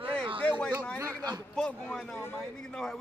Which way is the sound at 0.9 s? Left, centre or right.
Right.